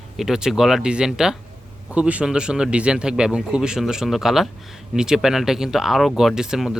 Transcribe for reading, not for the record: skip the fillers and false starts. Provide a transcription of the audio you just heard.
এটা হচ্ছে গলার ডিজাইনটা, খুবই সুন্দর সুন্দর ডিজাইন থাকবে এবং খুবই সুন্দর সুন্দর কালার। নিচে প্যানেলটা কিন্তু আরও গর্জেসের মধ্যে।